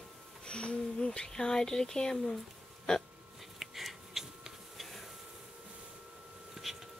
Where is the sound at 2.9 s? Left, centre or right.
Centre.